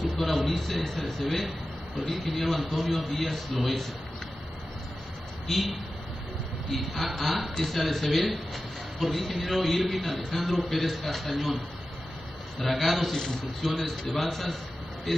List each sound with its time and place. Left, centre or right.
0.4 s a man's voice: centre
5.5 s a man's voice: centre
10.4 s a man's voice: centre
10.7 s a man's voice: centre